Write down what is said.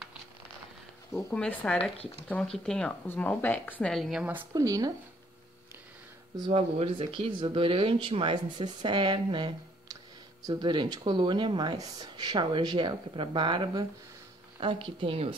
Vou começar aqui. Então, aqui tem, ó, os Malbecs, né? A linha masculina. Os valores aqui, desodorante mais necessaire, né? Desodorante colônia mais shower gel, que é pra barba. Aqui tem os